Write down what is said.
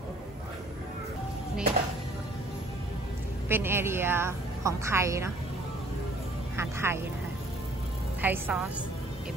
นี่ เป็น area ของไทยเนาะ อาหารไทยนะคะ ไทยซอส